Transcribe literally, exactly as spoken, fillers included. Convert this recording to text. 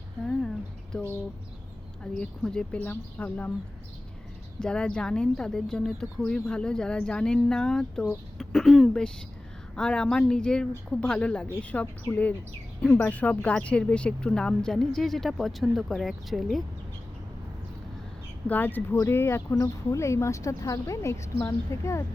হ্যাঁ, তো আজকে খুঁজে পেলাম, ভাবলাম যারা জানেন তাদের জন্য তো খুবই ভালো, যারা জানেন না তো বেশ। আর আমার নিজের খুব ভালো লাগে সব ফুলের বা সব গাছের বেশ একটু নাম জানি, যে যেটা পছন্দ করে অ্যাকচুয়ালি। গাছ ভরে এখনও ফুল, এই মাসটা থাকবে, নেক্সট মান্থ থেকে আর।